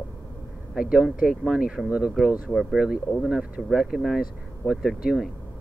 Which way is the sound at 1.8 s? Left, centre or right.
Centre.